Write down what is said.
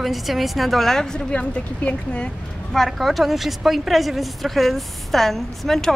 Będziecie mieć na dole. Zrobiłam taki piękny warkocz. On już jest po imprezie, więc jest trochę zmęczony.